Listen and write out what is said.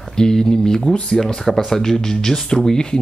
E inimigos e a nossa capacidade de destruir.